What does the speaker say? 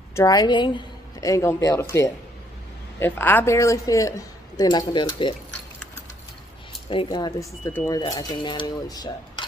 Driving ain't gonna be able to fit. If I barely fit, they're not gonna be able to fit. Thank God this is the door that I can manually shut.